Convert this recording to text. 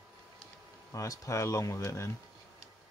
Alright, let's play along with it then.